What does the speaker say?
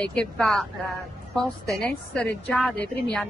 Che va posta in essere già dai primi anni.